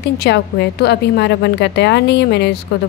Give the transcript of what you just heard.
लेकिन चाकू है। तो अभी हमारा बनकर तैयार नहीं है। मैंने इसको।